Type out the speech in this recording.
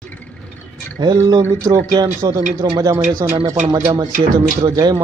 Hello મિત્રો, કેમ છો? તો મિત્રો, મજામાં જશો ને? અમે પણ મજામાં જ છીએ. તો મિત્રો, જય.